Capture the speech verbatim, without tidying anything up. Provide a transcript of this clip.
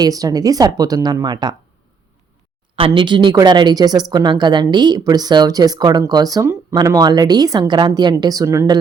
Taste అనేది సరిపోతుందన్నమాట. అన్నిటిని కూడా రెడీ చేసేసుకున్నాం కదండి. ఇప్పుడు సర్వ్ చేసుకోవడం కోసం మనం ఆల్రెడీ సంక్రాంతి అంటే సున్నుండలు.